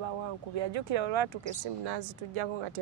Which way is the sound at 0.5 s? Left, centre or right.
Right.